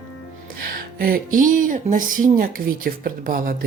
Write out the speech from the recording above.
І насіння квітів придбала.